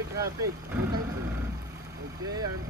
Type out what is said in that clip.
Grimper, autant que vous. OK, un